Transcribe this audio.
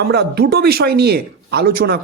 আমরা দুটো বিষয় নিয়ে আলোচনা।